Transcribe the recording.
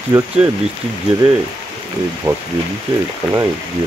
কি হচ্ছে, বৃষ্টির জেরে এই ধস দিয়ে দিচ্ছে কানায় দিয়ে।